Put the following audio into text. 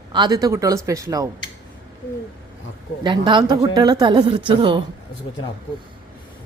ആദ്യത്തെ കുട്ടികൾ സ്പെഷ്യലാവും, രണ്ടാമത്തെ കുട്ടികൾ തല തെറിച്ചതോ. കൊച്ചിന് അക്കു.